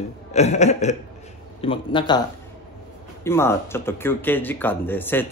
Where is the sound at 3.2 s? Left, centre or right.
Centre.